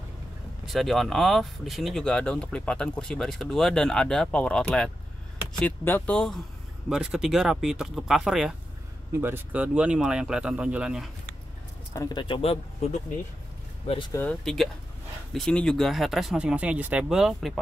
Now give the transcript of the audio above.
Bisa di on off. Di sini juga ada untuk lipatan kursi baris kedua dan ada power outlet. Seat belt tuh baris ketiga rapi tertutup cover ya. Ini baris kedua nih malah yang kelihatan tonjolannya. Sekarang kita coba duduk di baris ketiga. Di sini juga headrest masing-masing adjustable,